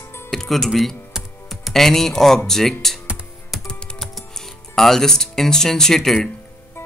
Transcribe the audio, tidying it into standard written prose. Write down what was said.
It could be any object. I'll just instantiate it.